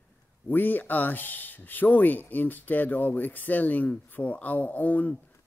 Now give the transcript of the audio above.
We are showy instead of excelling for our own.